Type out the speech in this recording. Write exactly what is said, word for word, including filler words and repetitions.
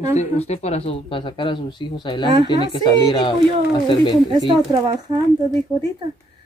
Usted, usted para, su, para sacar a sus hijos adelante tiene que Ajá, sí, salir a, dijo yo, a hacer dijo, he estado trabajando, dijo ahorita.